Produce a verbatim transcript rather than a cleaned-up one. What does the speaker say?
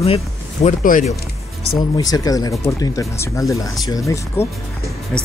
Puerto Aéreo. Estamos muy cerca del Aeropuerto Internacional de la Ciudad de México.